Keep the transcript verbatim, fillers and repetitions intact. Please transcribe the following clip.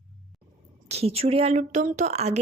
খিচুড়ি আলুর দম তো আগে।